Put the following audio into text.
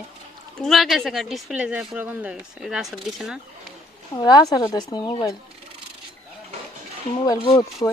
পুরা গেছে গা, ডিসপ্লে যায় পুরো বন্ধ হয়ে গেছে। এই আসার দিছে না। ওরা আসার দেশ নি মোবাইল। মোবাইল বহুত।